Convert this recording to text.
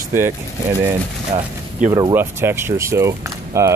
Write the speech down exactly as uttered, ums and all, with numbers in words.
Thick, and then uh, give it a rough texture so uh,